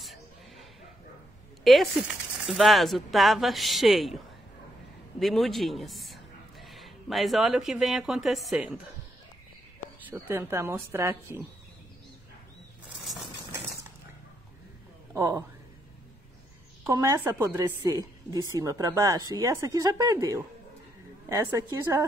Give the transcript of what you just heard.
Esse vaso tava cheio de mudinhas, mas olha o que vem acontecendo. Deixa eu tentar mostrar aqui. Ó, começa a apodrecer de cima para baixo e essa aqui já perdeu. Essa aqui já.